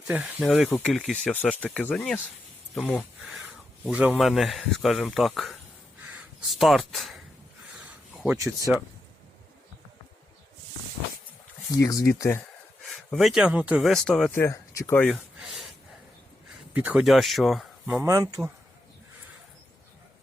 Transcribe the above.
Невелику кількість я все ж таки заніс, тому вже в мене, скажімо так, старт. Хочеться їх звідти витягнути, виставити. Чекаю підходящого моменту.